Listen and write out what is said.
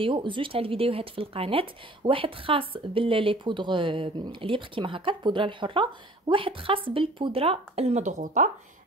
زوج تاع الفيديوهات في القناة، واحد خاص ب les poudres libres كيما هكا البودره الحرة، واحد خاص بالبودره المضغوطه.